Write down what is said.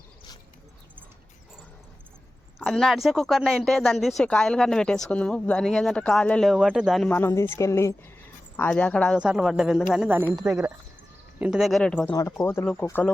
అది నడిచే కుక్కర్ని అంటే దాన్ని తీసి కాయలు కన్నా పెట్టేసుకుందాము. దానికి ఏంటంటే కాళ్ళే లేవు కాబట్టి దాన్ని మనం తీసుకెళ్ళి అది అక్కడ అగసాట్లు పడ్డం ఎందుకని దాన్ని ఇంటి దగ్గర పెట్టిపోతున్నాం. కోతులు కుక్కలు.